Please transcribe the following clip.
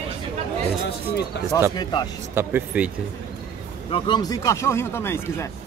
Esse tá perfeito, hein? Trocamos em cachorrinho também, se quiser.